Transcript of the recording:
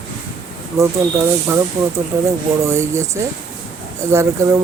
নতুনটা অনেক ভালো, পুরাতনটা অনেক বড় হয়ে গেছে, যার কারণে।